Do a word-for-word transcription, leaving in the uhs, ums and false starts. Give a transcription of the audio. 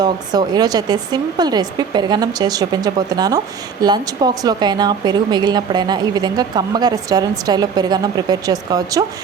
So ఈరోజు అయితే simple recipe పెరుగన్నం చేసి చూపించబోతున్నాను. లంచ్ బాక్స్లోకైనా పెరుగు మిగిలినప్పుడైనా ఈ విధంగా కమ్మగా రెస్టారెంట్ స్టైల్లో పెరుగన్నం ప్రిపేర్ చేసుకోవచ్చు.